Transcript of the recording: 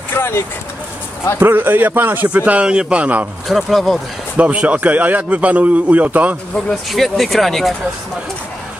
Kranik. Ja pana się pytałem, nie pana. Kropla wody. Dobrze, okej, a jakby pan ujął to? Świetny kranik.